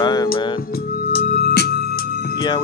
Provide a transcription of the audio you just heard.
All right, man. Yeah.